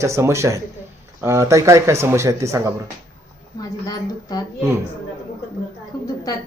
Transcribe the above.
समस्या आहेत. ताई, काय काय समस्या आहेत ते सांगा बरं. माझे दात दुखतात, खूप दुखतात.